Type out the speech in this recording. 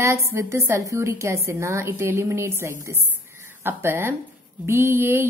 Reacts with sulfuric acid னா it eliminates like this. அப்ப BA.